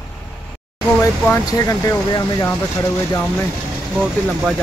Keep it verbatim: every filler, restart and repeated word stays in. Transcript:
वो भाई पाँच छः घंटे हो गए हमें यहाँ पे खड़े हुए जाम में, बहुत ही लंबा जाम।